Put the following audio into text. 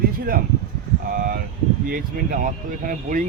দিয়েছিলাম। আর পিএইচমেন্ট আমার তো এখানে বোরিং।